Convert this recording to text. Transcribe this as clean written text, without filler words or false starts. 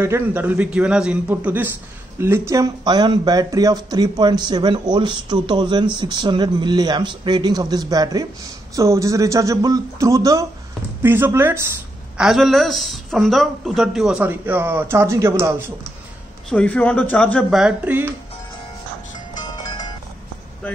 That will be given as input to this lithium ion battery of 3.7 volts 2600 milliamps ratings of this battery. So which is rechargeable through the piezo plates as well as from the 230 charging cable also. So if you want to charge a battery,